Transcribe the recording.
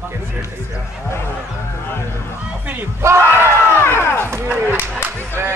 Olha o perigo.